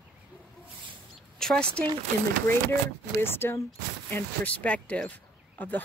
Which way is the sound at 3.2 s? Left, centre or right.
Left.